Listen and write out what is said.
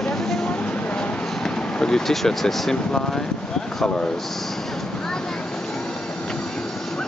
Look, your t-shirt says Simply Colors.